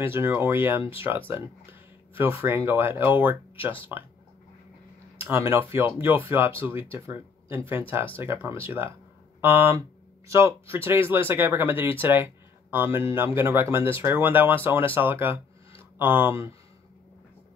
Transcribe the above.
Your OEM struts, then feel free and go ahead. It'll work just fine. And you'll feel absolutely different and fantastic. I promise you that. So for today's list, like I recommended you today, and I'm gonna recommend this for everyone that wants to own a Celica.